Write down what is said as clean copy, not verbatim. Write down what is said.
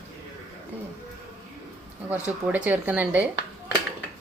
കുറച്ച് ഉപ്പൂടെ ചേർക്കുന്നുണ്ട്.